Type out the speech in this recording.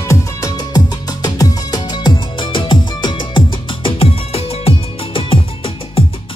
(no speech)